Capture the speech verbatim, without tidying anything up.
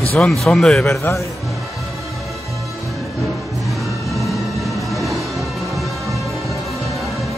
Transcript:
Y son, son de verdad.